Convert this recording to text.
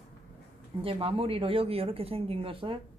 이제 마무리로 여기 이렇게 생긴 것을.